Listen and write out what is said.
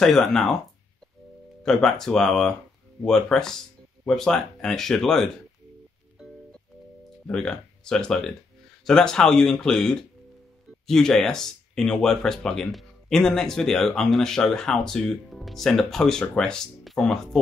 Save that now, go back to our WordPress website and it should load. There we go. So it's loaded. So that's how you include Vue.js in your WordPress plugin. In the next video, I'm going to show how to send a post request from a